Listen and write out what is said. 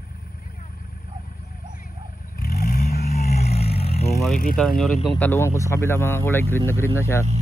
So makikita nyo rin tong talungan ko sa kabila mga kulay, green na green na siya.